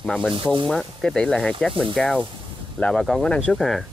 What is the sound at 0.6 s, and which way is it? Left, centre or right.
Speech, centre.